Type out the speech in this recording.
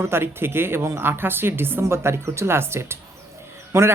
তারিখ থেকে এবং 28শে ডিসেম্বর তারিখ হচ্ছে লাস্ট ডেট। মনে।